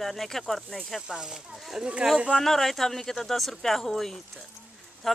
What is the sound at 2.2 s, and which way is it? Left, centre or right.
Speech, centre.